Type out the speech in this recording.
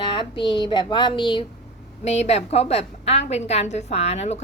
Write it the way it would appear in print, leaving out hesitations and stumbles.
นะมีแบบว่ามีแบบเขาแบบอ้างเป็นการไฟฟ้านะลูก